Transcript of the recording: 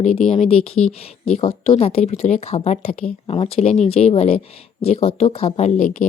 দিয়ে আমি দেখি যে কত দাঁতের ভিতরে খাবার থাকে। আমার ছেলে নিজেই বলে যে কত খাবার লেগে।